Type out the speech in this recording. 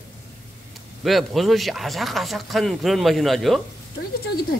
왜 버섯이 아삭아삭한 그런 맛이 나죠? 쫄깃쫄깃하죠.